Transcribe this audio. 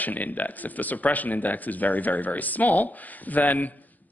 Index. If the suppression index is very, very, very small, then